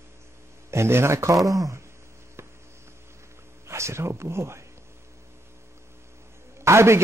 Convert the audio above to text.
And then I caught on. I said, oh boy. I began.